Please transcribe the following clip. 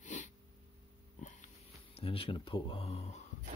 I'm just going to put, oh.